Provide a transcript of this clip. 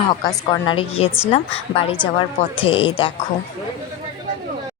Hawkers কর্নারে গিয়েছিলাম বাড়ি যাওয়ার পথে, এই দেখো।